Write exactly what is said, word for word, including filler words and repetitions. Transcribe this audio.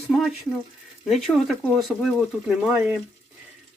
Смачно, нічого такого особливого тут немає.